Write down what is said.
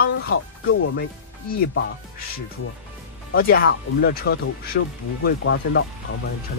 刚好够我们一把使出，而且哈，我们的车头是不会刮蹭到旁边车。